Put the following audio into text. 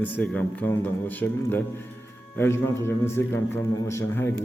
Instagram kanalından ulaşabilirler. Ercüment Hocam Instagram kanalına ulaşan herkese.